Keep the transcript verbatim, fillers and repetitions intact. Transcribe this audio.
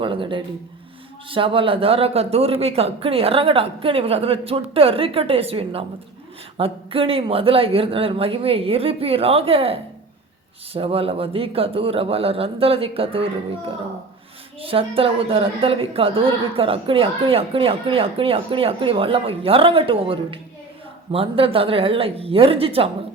கொள்ளுங்க டேடி. சபல தரக தூர்மிக்க அக்கினி இறங்கட, அக்கினி அதில் சுட்டு எரிக்கட்டு இயேசுவின் நாமத்தில். அக்கினி முதலாக இருந்த மகிமையை இருப்பீராக. சபல வதிக்க தூரபல ரந்தல திக்க தூர்மிக்கரம் சத்தல உத ரந்தல மிக்க தூர்மிக்கர். அக்கினி அக்கினி அக்கினி அக்கினி அக்கினி அக்கினி அக்கினி வல்லமை இறங்கட்டும். ஒவ்வொரு வீட்டில் மந்திரம் தந்திரம் எல்லாம் எரிஞ்சிச்சாம.